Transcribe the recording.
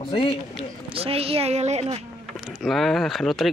Sngi ïa ïa leh noh. La 16 tarik.